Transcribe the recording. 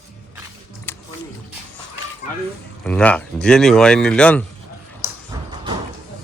ના, જેની હોય એની લ્યો ને.